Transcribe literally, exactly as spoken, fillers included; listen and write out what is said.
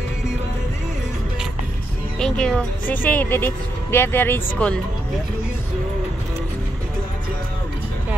Thank you. Sisi, be, be very school.